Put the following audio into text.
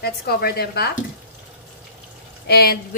Let's cover them back. And